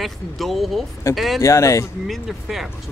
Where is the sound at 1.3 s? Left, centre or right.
Left.